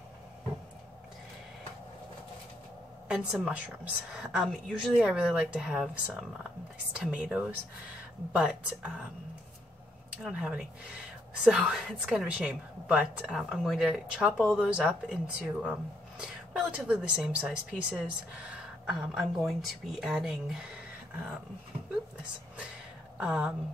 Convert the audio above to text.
And some mushrooms. Usually I really like to have some nice tomatoes, but I don't have any. So it's kind of a shame, but I'm going to chop all those up into relatively the same size pieces. I'm going to be adding this.